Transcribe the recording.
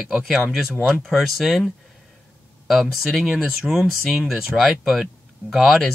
Okay, I'm just one person sitting in this room seeing this, right? But God is